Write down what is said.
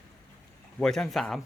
เวอร์ชัน3